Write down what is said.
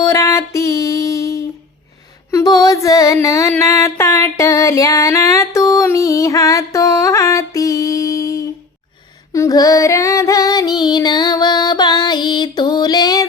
राती. भोजन ना ताटल्या ना तुम्ही हातो हाती. घर धनी नव बाई तुले.